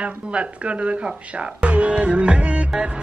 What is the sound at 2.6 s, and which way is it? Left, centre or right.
Music, right.